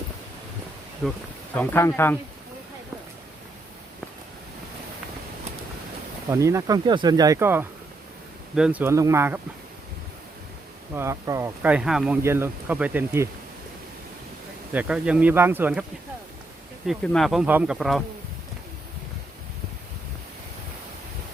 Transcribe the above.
ดูสองข้างทาง ตอนนี้นักท่องเที่ยวส่วนใหญ่ก็ เดินสวนลงมาครับ ว่าก็ใกล้5 โมงเย็นลงเข้าไปเต็มที่ แต่ก็ยังมีบางส่วนครับ ที่ขึ้นมาพร้อมๆกับเรา